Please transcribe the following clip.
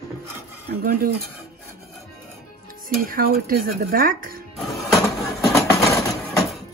I'm going to see how it is at the back.